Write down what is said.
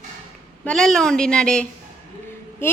ಬಲೆಲ್ಲ ಉಂಡಿ ನಡೆ.